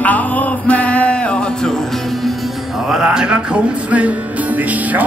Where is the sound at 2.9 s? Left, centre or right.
Centre.